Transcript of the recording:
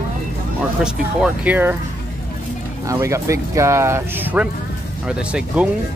More crispy pork here. We got big shrimp, or they say gung.